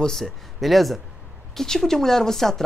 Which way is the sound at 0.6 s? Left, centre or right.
Centre.